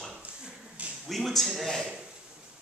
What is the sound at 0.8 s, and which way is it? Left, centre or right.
Speech, right.